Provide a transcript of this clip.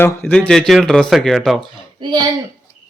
ഇത് ചേച്ചിയുടെ ഡ്രസ്സൊക്കെ കേട്ടോ. ഇത് ഞാൻ.